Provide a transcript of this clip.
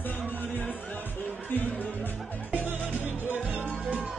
María está contigo. Muy tolerante.